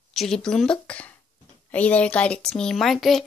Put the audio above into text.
Judy Blume book. Are you there, God? It's me, Margaret.